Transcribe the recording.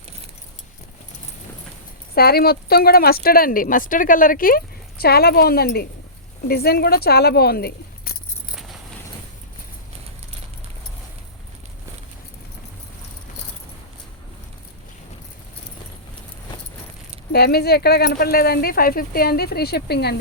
శారీ మొత్తం కూడా మస్టర్డ్ అండి. మస్టర్డ్ కలర్కి చాలా బాగుందండి. డిజైన్ కూడా చాలా బాగుంది. డ్యామేజ్ ఎక్కడ కనపడలేదండి. 550 అండి, ఫ్రీ షిప్పింగ్ అండి.